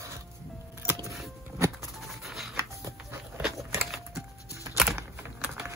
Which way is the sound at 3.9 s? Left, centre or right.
Centre.